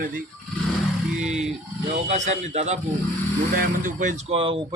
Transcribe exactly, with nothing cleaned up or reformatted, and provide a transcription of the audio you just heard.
ఈ అవకాశాన్ని దాదాపు నూట యాభై మంది ఉపయోగించుకో.